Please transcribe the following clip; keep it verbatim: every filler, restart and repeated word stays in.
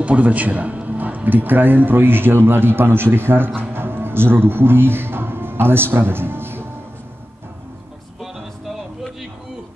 Podvečera, kdy krajem projížděl mladý panoš Richard z rodu chudých, ale spravedlivých.